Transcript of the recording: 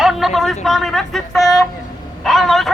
অন্যতম ইসলামী ব্যক্তিত্ব বাংলাদেশের।